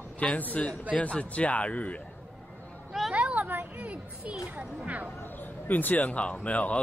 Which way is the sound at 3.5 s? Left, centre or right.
Right.